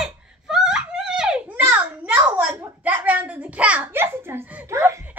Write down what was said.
Fuck me! No, no one. That round doesn't count. Yes, it does. God.